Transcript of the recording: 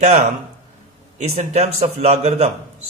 term is in terms of logarithm.